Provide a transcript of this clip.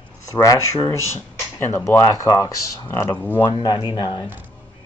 Thrashers and the Blackhawks out of 199.